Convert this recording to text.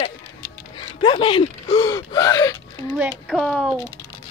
Batman! Let go.